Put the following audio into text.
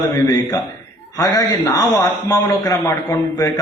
ವಿವೇಕ. ಹಾಗಾಗಿ ನಾವು ಆತ್ಮಾವಲೋಕನ ಮಾಡ್ಕೊಂಡ್ಬೇಕಾ.